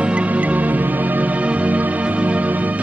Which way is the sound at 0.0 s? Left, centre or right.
Right.